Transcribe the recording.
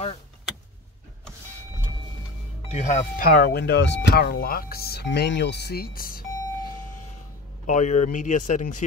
Do you have power windows, power locks, manual seats, all your media settings here.